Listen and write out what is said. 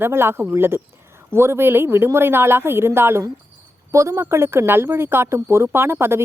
பரவலாக உள்ளது. ஒருவேளை விடுமுறை நாளாக இருந்தாலும் பொதுமக்களுக்கு நல்வழி காட்டும் பொறுப்பான பதவி.